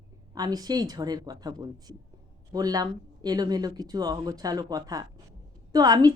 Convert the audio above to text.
আমি সেই ঝড়ের কথা বলছি। বললাম এলোমেলো কিছু অগোছালো কথা। তো আমি।